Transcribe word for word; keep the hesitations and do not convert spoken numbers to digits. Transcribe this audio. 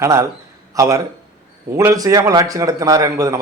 ஆனால் அவர் ஊழல் செய்யாமல் ஆட்சி நடத்தினார் என்பது.